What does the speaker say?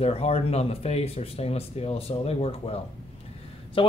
They're hardened on the face, they're stainless steel, so they work well. So